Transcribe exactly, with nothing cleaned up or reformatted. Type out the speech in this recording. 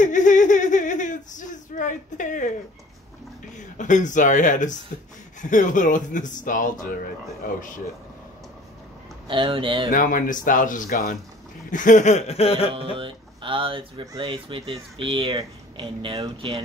It's just right there. I'm sorry, I had a, a little nostalgia right there. Oh, shit. Oh, no. Now my nostalgia's gone. All, all it's replaced with is fear and no